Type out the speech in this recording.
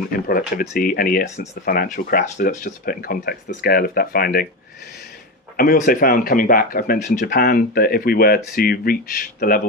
in productivity any year since the financial crash. So that's just to put in context the scale of that finding. And we also found, coming back, I've mentioned Japan, that if we were to reach the level